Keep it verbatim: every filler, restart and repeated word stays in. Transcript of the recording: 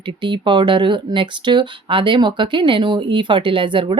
Tea powder, next అదే మొక్కకి నేను ఈ ఫర్టిలైజర్ కూడా.